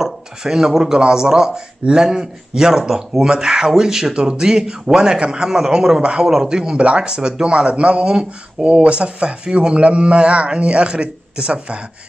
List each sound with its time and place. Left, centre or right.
0.0 s speech: centre